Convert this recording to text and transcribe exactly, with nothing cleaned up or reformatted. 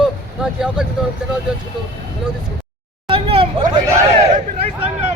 నాకు ఈ అవకాశం ధన్యవాదాలు తెలుసుకుంటూ సెలవు తీసుకుంటున్నాను. సంఘం, రైతు సంఘం.